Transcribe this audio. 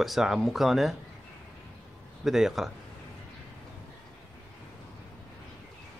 ساعة بمكانه بدأ يقرأ.